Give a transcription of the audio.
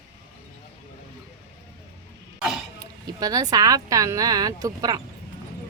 இப்போ தான் சாப்பிட்டான்னா துப்புறான்.